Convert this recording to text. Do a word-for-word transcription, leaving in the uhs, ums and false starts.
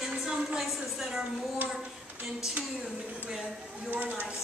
In some places that are more in tune with your lifestyle.